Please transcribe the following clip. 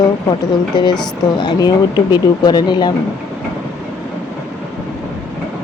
Photo তুলতে ব্যস্ত, আমিও একটু ভিডিও করে নিলাম।